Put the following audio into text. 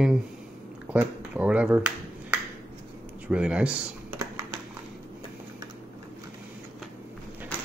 Clip or whatever. It's really nice.